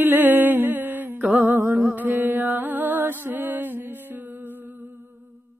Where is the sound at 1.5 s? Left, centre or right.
Right.